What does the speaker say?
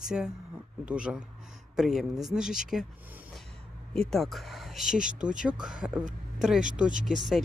Дуже приємні знижечки. І так, 6 штучок, 3 штучки серії.